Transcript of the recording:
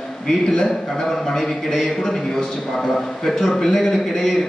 வீட்டுல கணவன் மனைவிக்கு இடையே கூட நீங்க யோசிச்சு பார்க்கலாம். பெற்றோர் பிள்ளைகளுக்கு இடையே.